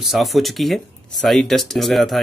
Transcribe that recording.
साफ हो चुकी है, सारी डस्ट वगैरह था।